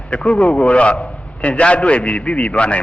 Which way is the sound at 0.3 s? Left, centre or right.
Left.